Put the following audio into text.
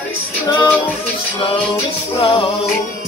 Explode, explode, explode.